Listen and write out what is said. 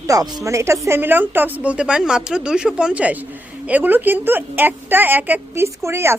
Tops, মানে এটা semi long tops বলতে পারেন, মাত্র 250। এগুলো কিন্তু একটা এক এক পিস করেই।